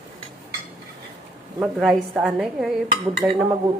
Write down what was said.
Mag-rice ta anay, kay budlay na magutom.